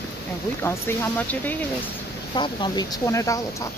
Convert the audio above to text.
And we gonna see how much it is. It's probably gonna be $20 taco.